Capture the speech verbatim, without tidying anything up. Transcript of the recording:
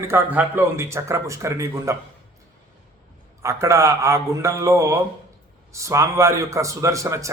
ఘాట్లో ఉంది చక్ర పుష్కరిణి గుండం. అక్కడ ఆ గుండంలో స్వామివారి యొక్క సుదర్శన.